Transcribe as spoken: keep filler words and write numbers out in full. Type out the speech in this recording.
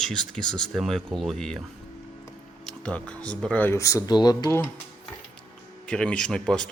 Чистки системи екології. Так, збираю все до ладу. Керамічною пастою.